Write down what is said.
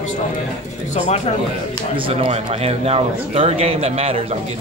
So my turn. This is annoying. My hand now, the third game that matters, I'm getting.